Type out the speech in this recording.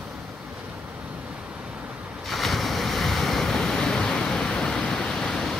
(no speech)